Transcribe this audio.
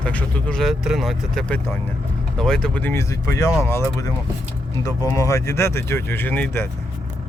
Так що тут уже 13 питання. Давайте будемо їздити по ямам, але будемо допомагати. Йдете, тьотю, чи не йдете?